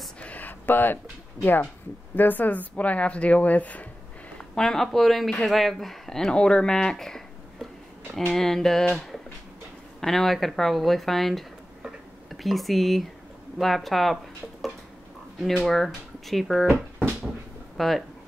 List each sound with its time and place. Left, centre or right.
0.2 s a sound: left
1.4 s a woman's voice: left
4.6 s speech: centre
8.3 s speech: centre
17.7 s speech: centre